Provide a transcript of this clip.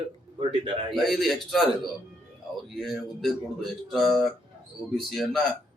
ಹೊರಟಿದ್ದಾರೆ. ಇಲ್ಲ, ಇದು ಎಕ್ಸ್ಟ್ರಾ. ಇದು ಅವ್ರಿಗೆ ಹುದ್ದೆ ಕೊಡುದು ಎಕ್ಸ್ಟ್ರಾ OBCಯನ್ನ.